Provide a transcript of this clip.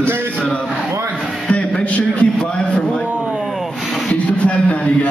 Set up. Hey, make sure you keep buying from Mike over here. He's depending on you guys.